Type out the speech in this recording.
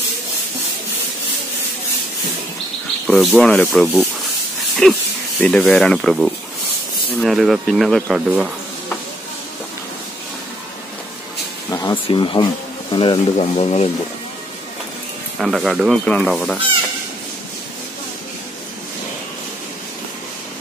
പ്രഭു ആണല്ലോ, പ്രഭു. ഇതിന്റെ പേരാണ് പ്രഭു. കഴിഞ്ഞാലിതാ പിന്നെ അതാ കടുവ, മഹാസിംഹം, അങ്ങനെ രണ്ട് സംഭവങ്ങളുണ്ട്. കണ്ട കടുവ നിൽക്കണുണ്ടോ അവിടെ.